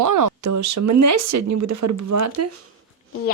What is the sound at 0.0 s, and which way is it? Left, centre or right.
Speech, right.